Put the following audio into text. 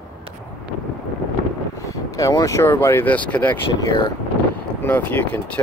Okay, I want to show everybody this connection here. I don't know if you can tell.